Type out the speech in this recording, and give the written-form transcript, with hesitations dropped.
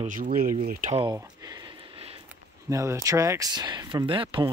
It was really, really tall. Now the tracks from that point.